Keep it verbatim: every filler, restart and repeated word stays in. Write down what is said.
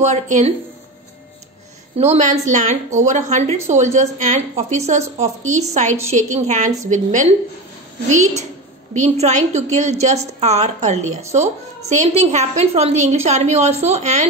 Were in no man's land, over a hundred soldiers and officers of each side shaking hands with men we'd been trying to kill just hour earlier. So same thing happened from the English army also, and.